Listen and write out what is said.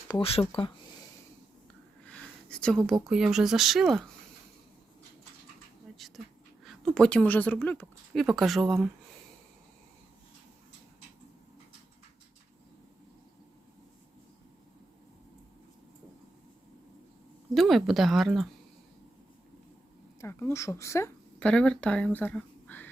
Пошивка. З цього боку я вже зашила. Бачите? Ну, потім уже зроблю і покажу вам. Думаю, буде гарно. Так, ну що, все, перевертаємо зараз.